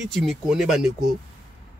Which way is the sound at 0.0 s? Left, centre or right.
Centre.